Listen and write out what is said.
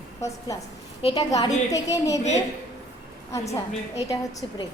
First class. এটা গাড়ির থেকে নেবে। আচ্ছা, এটা হচ্ছে ব্রেক।